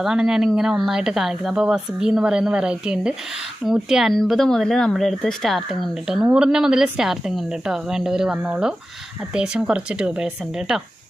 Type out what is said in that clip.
അതാണ് ഞാനിങ്ങനെ ഒന്നായിട്ട് കാണിക്കുന്നത്. അപ്പോൾ വസുകി എന്ന് പറയുന്ന വെറൈറ്റി ഉണ്ട്. 150 മുതൽ നമ്മുടെ അടുത്ത് സ്റ്റാർട്ടിങ് ഉണ്ട് കേട്ടോ. 100-ന് മുതൽ സ്റ്റാർട്ടിങ് ഉണ്ട് കേട്ടോ. വേണ്ടവർ വന്നോളൂ. അത്യാവശ്യം കുറച്ച് ട്യൂബേഴ്സ് ഉണ്ട് കേട്ടോ.